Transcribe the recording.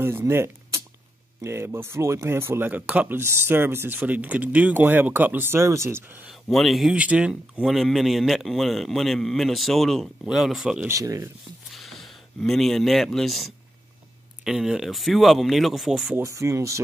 His neck. Yeah, but Floyd paying for like a couple of services for the, cause the dude gonna have a couple of services. One in Houston, one in Minneapolis, one in Minnesota, whatever the fuck that shit is. Minneapolis, and a few of them, they looking for a funeral service.